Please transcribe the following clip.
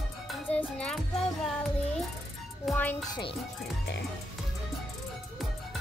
It says Napa Valley Wine Train right there.